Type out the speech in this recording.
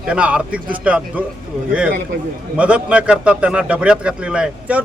त्यांना आर्थिकदृष्ट्या हे मदत न करता त्यांना डबऱ्यात घातलेलं आहे.